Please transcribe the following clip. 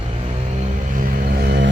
(no speech)